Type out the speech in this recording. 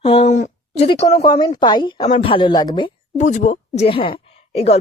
যদি কোনো কমেন্ট পাই আমার ভালো লাগবে, বুঝবো যে হ্যাঁ এই গল্প।